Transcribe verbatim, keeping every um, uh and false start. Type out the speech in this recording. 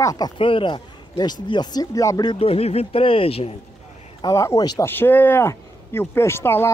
Quarta-feira, neste dia cinco de abril de dois mil e vinte e três, gente. A lagoa está cheia e o peixe está lá.